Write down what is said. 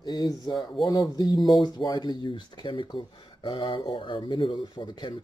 Is one of the most widely used chemical or mineral for the chemical.